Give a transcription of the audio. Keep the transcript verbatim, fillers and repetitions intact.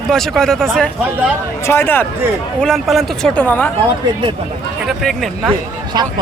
বয়সে কয় দাঁত আছে? ছয় দাঁত। উলান পালান তো ছোট মামা। এটা প্রেগনেন্ট না?